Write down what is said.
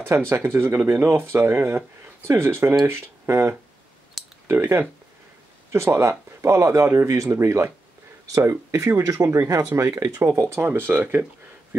10 seconds isn't going to be enough, so yeah. As soon as it's finished, do it again. Just like that. But I like the idea of using the relay. So if you were just wondering how to make a 12 volt timer circuit for